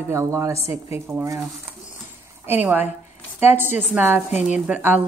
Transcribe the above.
Be a lot of sick people around. Anyway, that's just my opinion, but I